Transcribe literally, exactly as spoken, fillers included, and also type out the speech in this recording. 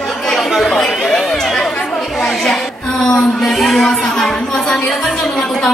Tiga ini baik untuk mencerahkan kulit wajah. Uh, dari Luasahan, Luasahan itu kan kandungan utama.